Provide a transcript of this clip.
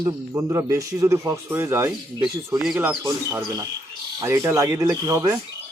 বন্ধুরা বেশি যদি ফক্স হয়ে যায়, বেশি ছড়িয়ে গেলে আর সহজে ছাড়বে না। আর এটা লাগিয়ে দিলে কি হবে?